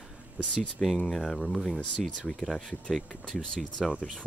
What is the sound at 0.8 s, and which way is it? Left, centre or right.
Speech, centre.